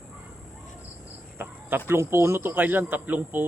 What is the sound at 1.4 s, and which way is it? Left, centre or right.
Speech, right.